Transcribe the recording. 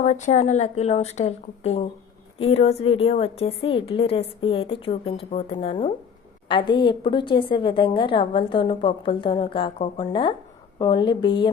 Our channel Akhil home style cooking. ఈరోజు video వచ్చేసి idli recipe అయితే చూపించబోతున్నాను. అది ఎప్పుడు చేసే విధంగా రవ్వలతోనూ పప్పులతోనూ కాకోకుండా ఓన్లీ బియ్యం.